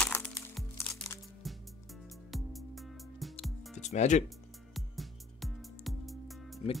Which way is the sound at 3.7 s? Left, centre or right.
Left.